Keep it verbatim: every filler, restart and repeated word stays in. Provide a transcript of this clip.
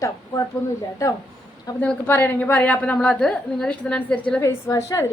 കുഴപ്പമൊന്നുമില്ല കേട്ടോ. അപ്പോൾ നിങ്ങൾക്ക് പറയണമെങ്കിൽ പറയാം. അപ്പോൾ നമ്മളത് നിങ്ങളുടെ ഇഷ്ടത്തിനനുസരിച്ചുള്ള ഫേസ് വാഷ് അതിൽ.